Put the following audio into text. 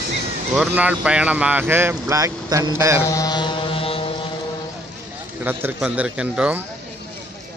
ஒரு நாள் பயணமாக பிளாக் தண்டர் இடத்திற்கு வந்திருக்கின்றோம்.